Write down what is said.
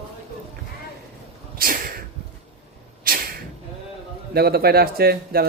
দেখো তো কয়টা আসছে। যারা।